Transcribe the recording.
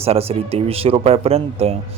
सरासरी 2300 रुपयापर्यंत.